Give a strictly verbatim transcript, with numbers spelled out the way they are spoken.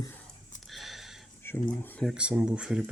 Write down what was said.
Щоб як сабвуфери.